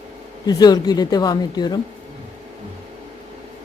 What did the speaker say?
Düz örgüyle devam ediyorum.